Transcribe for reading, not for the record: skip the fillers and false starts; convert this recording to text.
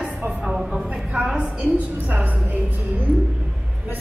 Of our compact cars in 2018.